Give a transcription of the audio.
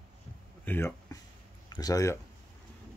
Ia. Ke sai ia.